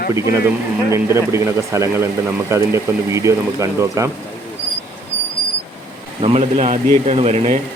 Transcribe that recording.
പിടിക്കുന്നതും ഞണ്ടിനെ പിടിക്കണൊക്കെ സ്ഥലങ്ങളുണ്ട്. നമുക്കതിന്റെയൊക്കെ ഒന്ന് വീഡിയോ നമുക്ക് കണ്ടു നോക്കാം. നമ്മളതിൽ ആദ്യമായിട്ടാണ് വരണേ.